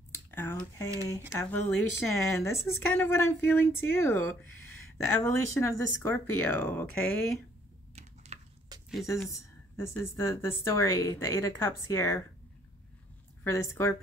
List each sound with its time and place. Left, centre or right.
0.1 s a sound: centre
1.3 s speech: centre
7.9 s typing: right
8.7 s a sound: centre
9.3 s speech: centre
13.4 s speech: centre